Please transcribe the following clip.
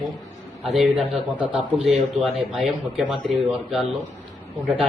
అదేవిధంగా కొంత తప్పులు చేయొద్దు అనే భయం ముఖ్యమంత్రి వర్గాల్లో ఉండటానికి.